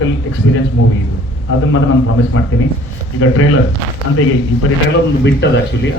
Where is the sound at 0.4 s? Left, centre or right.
Left.